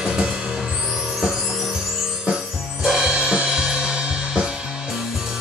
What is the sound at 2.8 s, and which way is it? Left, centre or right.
Music, centre.